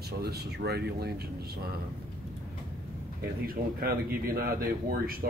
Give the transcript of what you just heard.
So this is radial engine design. And he's going to kind of give you an idea of where he started.